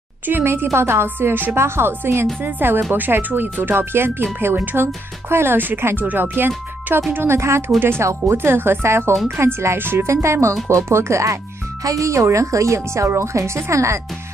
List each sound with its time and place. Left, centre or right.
0.3 s speech: right
7.2 s speech: right
8.4 s speech: right
10.0 s a woman's voice: right
11.8 s a woman's voice: right